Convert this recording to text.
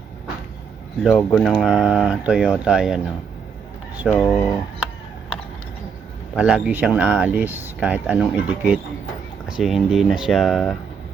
Logo ng Toyota, ayan, oh. So palagi siyang naaalis kahit anong idikit kasi hindi na siya.